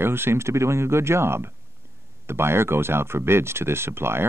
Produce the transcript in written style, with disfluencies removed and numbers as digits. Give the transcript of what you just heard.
Who seems to be doing a good job. The buyer goes out for bids to this supplier.